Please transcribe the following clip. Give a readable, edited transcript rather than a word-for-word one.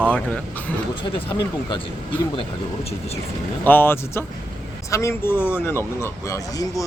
아, 그래요? 그리고 최대 3인분까지 1인분의 가격으로 즐기실 수 있는. 아, 진짜? 3인분은 없는 것 같고요. 2인분.